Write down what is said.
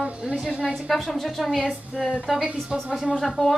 Myślę, że najciekawszą rzeczą jest to, w jaki sposób właśnie można połączyć.